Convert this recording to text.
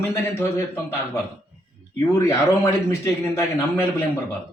ನಮ್ಮಿಂದ ನಿಂತು ಹೋಗ್ಬೇಕು ಅಂತ ಆಗಬಾರ್ದು. ಇವ್ರು ಯಾರೋ ಮಾಡಿದ ಮಿಸ್ಟೇಕ್ನಿಂದಾಗಿ ನಮ್ಮ ಮೇಲೆ ಬ್ಲೇಮ್ ಬರಬಾರ್ದು.